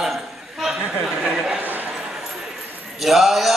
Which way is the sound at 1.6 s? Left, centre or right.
Right.